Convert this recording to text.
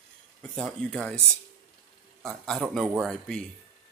Without you guys, I don't know where I'd be.